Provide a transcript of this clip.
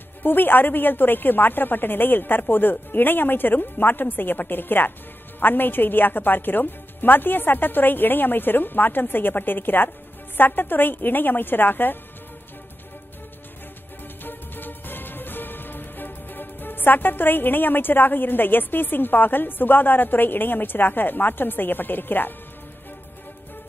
புவி அறிவியல் துறைக்கு மாற்றப்பட்ட நிலையில் தற்போது இணையமைச்சரும் மாற்றம் செய்யப்பட்டிருக்கிறார். அண்மை செய்தியாக பார்க்கிறோம். மத்திய சட்டத்துறை இணையமைச்சரும் மாற்றம் செய்யப்பட்டிருக்கிறார். சட்டத்துறை இணையமைச்சராக இருந்த SP Singh Baghel சுகாதாரத்துறை இணையமைச்சராக மாற்றம் செய்யப்பட்டிருக்கிறார்.